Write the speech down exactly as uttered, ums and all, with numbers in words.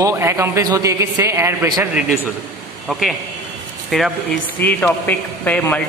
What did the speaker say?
वो एकम्प्लिश होती है किससे? Air pressure reduce होती है। ओके, फिर अब इसी टॉपिक पे मल्टी।